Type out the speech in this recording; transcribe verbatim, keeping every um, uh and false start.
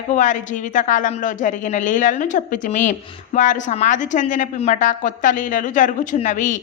వారి జీవితకాలంలో జరిగిన లీలలను చెప్పితిమి. వారు సమాధి చెందిన పిమ్మట కొత్త లీలలు జరుగుచున్నవి.